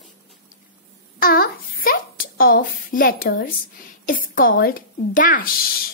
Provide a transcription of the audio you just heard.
A set of letters is called dash.